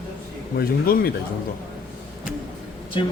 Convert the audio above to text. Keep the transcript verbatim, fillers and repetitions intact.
뭐 이 정도입니다. 이 정도. 지금.